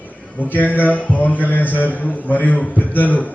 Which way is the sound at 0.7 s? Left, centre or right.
Left.